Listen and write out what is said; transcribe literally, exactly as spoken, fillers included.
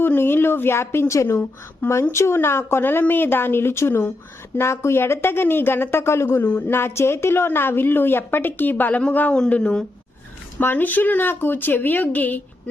నీళ్లు వ్యాపించెను, మంచు నా కొనల మీద నిలుచును. నాకు ఎడతెగని ఘనత కలుగును, నా చేతిలో నా విల్లు ఎప్పటికీ బలముగా ఉండును. మనుషులు నాకు చెవియొగ్గి.